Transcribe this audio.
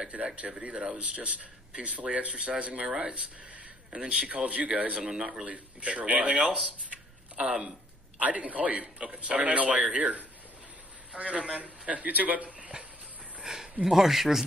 Activity, that I was just peacefully exercising my rights. And then she called you guys, and I'm not really sure why. Anything else? I didn't call you. Okay. So I don't even know why you're here. Have a good one, man. Yeah, you too, bud. Marsh was